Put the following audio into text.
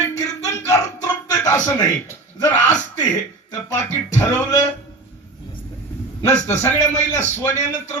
कीर्तनकार तृप्त आहेत असं नाही. जर असते तर पाकिट ठरवलं नसतं. सगळ्या महिला सोन्यानं तृप्त.